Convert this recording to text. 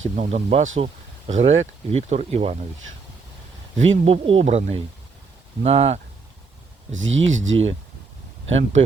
Західного Донбасу Грек Віктор Іванович. Він був обраний на з'їзді НП.